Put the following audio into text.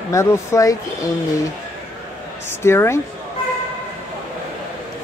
Metal flake in the steering.